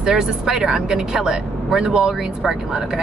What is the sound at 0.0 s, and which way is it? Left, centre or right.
Speech, centre.